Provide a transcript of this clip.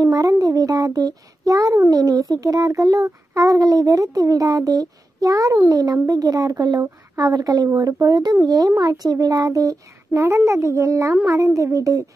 மறந்து விடாதே. யார் உன்னை நேசிக்கிறார்களோ அவர்களை வெறுத்து விடாதே. யார் உன்னை நம்புகிறார்களோ அவர்களை ஒரு பொழுதும் ஏமாற்றி விடாதே. நடந்தது எல்லாம் மறந்துவிடு.